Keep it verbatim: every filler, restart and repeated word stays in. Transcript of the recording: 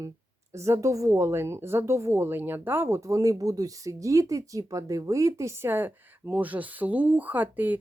задоволен, задоволення. Да? От вони будуть сидіти, типа дивитися, може, слухати.